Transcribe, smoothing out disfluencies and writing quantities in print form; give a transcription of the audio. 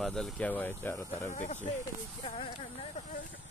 बादल क्या हुआ है चारों तरफ देखिए।